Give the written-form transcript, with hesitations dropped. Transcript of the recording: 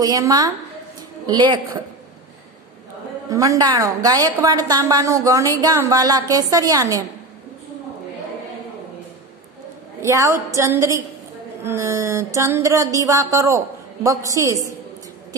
એમાં લેખ મંડાણો. ગાયકવાડ તાંબાનું ગણી ગામ વાલા કેસરિયાને યાવ ચંદ્ર દિવાકરો બક્ષીસ.